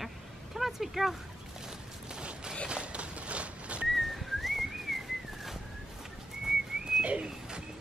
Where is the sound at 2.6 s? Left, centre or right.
Right.